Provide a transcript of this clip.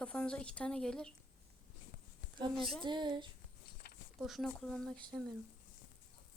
Kafanıza iki tane gelir. Bura nere? Kapıştır. Boşuna kullanmak istemiyorum.